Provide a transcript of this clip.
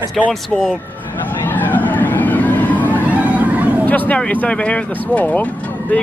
Let's go on Swarm. Just noticed over here at the Swarm that you